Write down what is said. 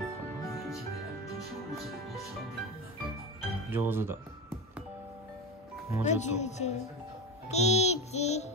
上手だ。もうちょっと。